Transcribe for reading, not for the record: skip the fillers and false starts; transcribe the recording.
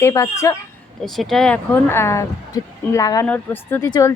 দেখতেই পাচ্ছ। তো সেটা এখন লাগানোর প্রস্তুতি চলছে।